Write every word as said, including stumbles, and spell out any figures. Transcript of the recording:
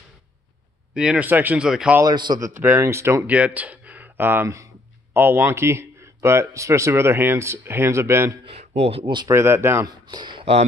The intersections of the collars so that the bearings don't get um, all wonky, but especially where their hands, hands have been, we'll, we'll spray that down. Um,